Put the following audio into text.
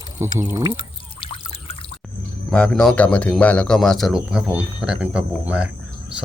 อื้อหือ มาพี่น้องกลับมาถึงบ้านแล้วก็มาสรุปครับผมก็ได้เป็นปลาบูมา